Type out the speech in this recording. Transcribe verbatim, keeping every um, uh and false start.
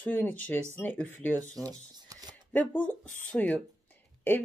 Suyun içerisine üflüyorsunuz. Ve bu suyu